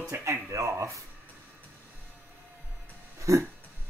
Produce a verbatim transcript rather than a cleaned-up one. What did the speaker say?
To end it off.